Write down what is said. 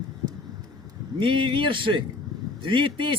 Мій віршик.